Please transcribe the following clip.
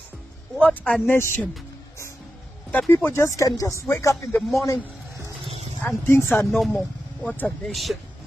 What a nation. That people just can just wake up in the morning and things are normal. What a nation.